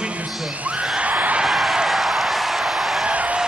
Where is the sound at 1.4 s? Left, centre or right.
Centre.